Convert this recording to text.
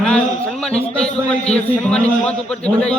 આ સન્માનિત સ્ટેજ ઉપરથી, એક સન્માનિત મંચ ઉપરથી બધા.